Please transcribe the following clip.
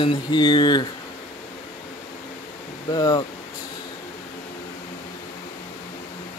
In here about.